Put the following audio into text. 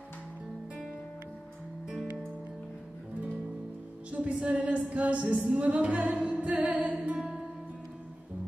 Yo pisaré las calles nuevamente.